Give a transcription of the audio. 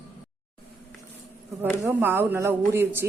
இப்போ பாருங்க, மாவு நல்லா ஊறிடுச்சு.